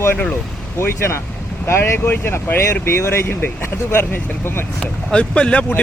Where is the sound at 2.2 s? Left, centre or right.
Left.